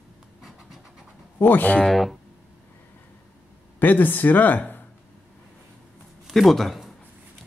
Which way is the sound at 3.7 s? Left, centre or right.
Left.